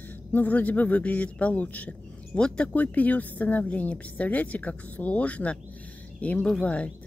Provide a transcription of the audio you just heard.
Ну, вроде бы выглядит получше. Вот такой период становления. Представляете, как сложно им бывает.